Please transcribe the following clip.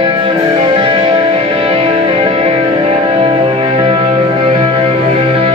(no speech)